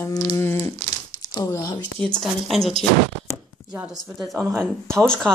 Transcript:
Oh, da habe ich die jetzt gar nicht einsortiert. Ja, das wird jetzt auch noch ein Tauschkarten.